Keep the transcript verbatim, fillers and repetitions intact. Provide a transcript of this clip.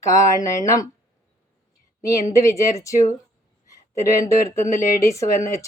കാണണം. നീ എന്ത് വിചാരിച്ചു? തിരുവനന്തപുരത്തുനിന്ന് ലേഡീസ് വന്ന്.